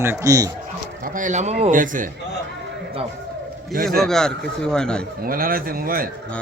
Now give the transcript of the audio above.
কি হয়েছে? কি হবে আর কিছু হয় নাই। মোবাইল হারাইছে? মোবাইল?